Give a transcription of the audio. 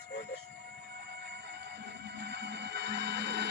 6 10।